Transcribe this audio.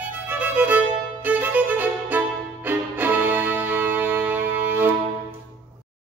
(no speech)